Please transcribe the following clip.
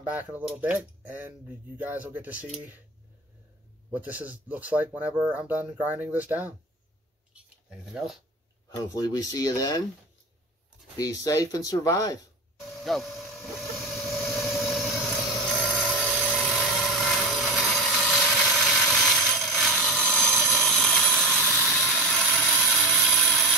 Back in a little bit, and you guys will get to see what this looks like whenever I'm done grinding this down. Anything else? Hopefully we see you then. Be safe and survive. Go.